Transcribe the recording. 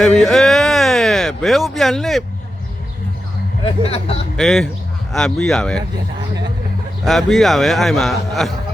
ပြီအေးဘဲကိုပြန်လှစ်အေးအပြီးတာပဲအပြီးတာပဲအဲ့မှာ။